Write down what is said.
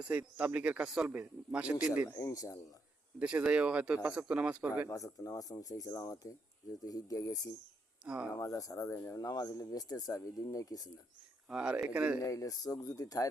সেই তাবলিগের কাজ চলবে মাসে 3 দিন। ইনশাল্লাহ। দেশে যাইও হয়তো পাঁচ ওয়াক্ত নামাজ পড়বেন। পাঁচ ওয়াক্ত নামাজ পড়ব সেই সালামাতে, যেহেতু হিগে গেছি, নামাজ আর সারা যায় না। নামাজ হলে বেস্টের চাবি, দুনিয়ায় কিছু না। আর এখানে দুনিয়ায় হইলে চোখ যদি থায়।